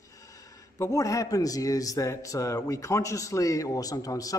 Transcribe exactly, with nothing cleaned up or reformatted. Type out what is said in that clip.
But what happens is that uh, we consciously or sometimes